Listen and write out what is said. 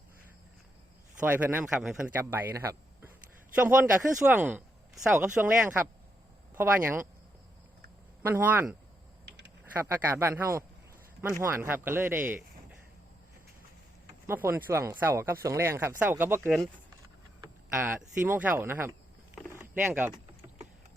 ซอยเพิ่นน้ำครับให้เพิ่นจับใบนะครับ ช่วงพ่นก็คือช่วงเช้ากับช่วงแรงครับ เพราะว่าหยัง มันฮ้อน ครับ อากาศบ้านเฮา มันฮ้อนครับ ก็เลยได้ มาพ่นช่วงเช้ากับช่วงแรงครับเช้าก็บ่เกิน4 โมงเช้านะครับ แรงกับ